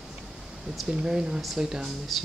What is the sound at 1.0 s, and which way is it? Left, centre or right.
Speech, centre.